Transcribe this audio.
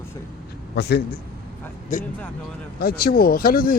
Василь. Не надо мене. А чого? Хай люди.